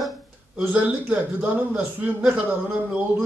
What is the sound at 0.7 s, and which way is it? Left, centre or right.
A man's voice, right.